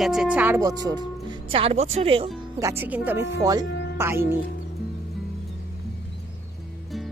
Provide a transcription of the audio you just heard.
গেছে 4 বছর, 4 বছরেও গাছে কিন্তু আমি ফল পাইনি।